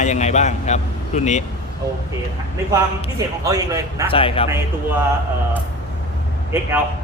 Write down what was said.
ยังไงบ้างครับ รุ่นนี้ โอเคนะฮะในความพิเศษของเขาเองเลยนะ ใช่ครับ ในตัวXL